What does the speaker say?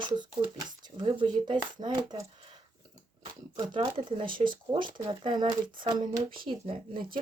Скупість. Ви боїтесь, знаєте, потратити на щось кошти, на те навіть саме необхідне, не тільки.